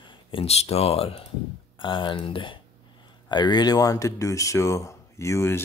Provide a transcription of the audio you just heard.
install, and I really want to do so using.